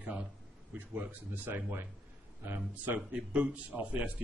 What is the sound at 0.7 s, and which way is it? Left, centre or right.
A man's voice, right.